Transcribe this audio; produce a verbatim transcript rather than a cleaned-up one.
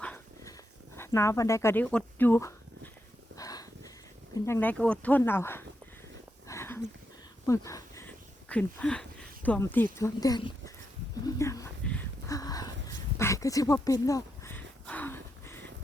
หนาวปานใดก็ได้อดอยู่ เป็นจังใดก็อดทนเอา มึง ขึ้นมาท่วมทีบท่วมแดน ยัง ไปก็จะบ่เป็นแล้ว